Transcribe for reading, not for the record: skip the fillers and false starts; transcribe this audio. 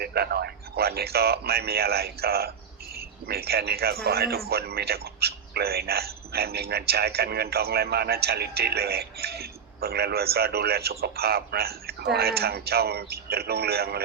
ล็กละน้อย วันนี้ก็ไม่มีอะไรก็ มีแค่นี้ก็ขอให้ทุกคนมีแต่ความสุขเลยนะให้มีเงินใช้กันเงินทองไหลมานะชาลิติเลย เบิ่งและรวยก็ดูแลสุขภาพนะขอให้ทางช่องเจริญรุ่งเรืองเลย